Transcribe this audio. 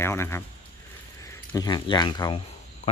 นะครับ นี่ฮะยางเขา